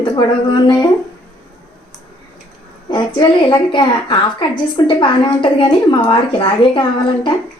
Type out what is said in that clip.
ఎంత పొడవుగా ఉన్నాయో. యాక్చువల్లీ ఇలాగ హాఫ్ కట్ చేసుకుంటే బాగానే ఉంటుంది, కానీ మా వారికి ఇలాగే కావాలంట.